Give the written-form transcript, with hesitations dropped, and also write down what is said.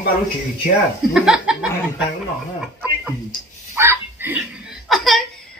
Ba lúc chỉ chia, lúc này tay cũng nọ nữa.